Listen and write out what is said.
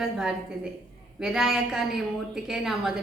భారతిది. వినాయక నీ మూర్తికే నా మొదటి.